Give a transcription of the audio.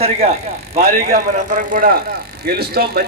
భారీగా మనందరం కూడా గెలుస్తాం.